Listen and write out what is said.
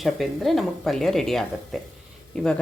ಬೆಂದರೆ ನಮಗೆ ಪಲ್ಯ ರೆಡಿ ಆಗುತ್ತೆ. ಇವಾಗ.